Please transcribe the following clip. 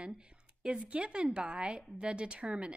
Is given by the determinant.